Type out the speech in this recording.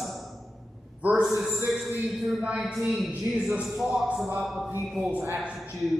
Verses 16 through 19, Jesus talks about the people's attitude.